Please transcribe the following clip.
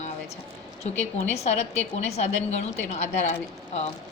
આવે છે. જોકે કોને શરત કે કોને સાધન ગણવું તેનો આધાર.